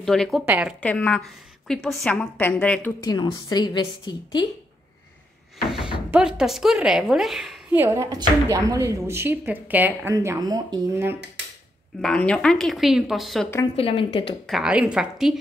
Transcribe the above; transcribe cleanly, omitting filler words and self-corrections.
Le coperte, ma qui possiamo appendere tutti i nostri vestiti. Porta scorrevole. E ora accendiamo le luci perché andiamo in bagno. Anche qui mi posso tranquillamente truccare, infatti.